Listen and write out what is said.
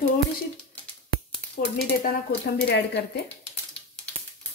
थोडीशी फोडणी देताना कोथिंबीर ॲड करते.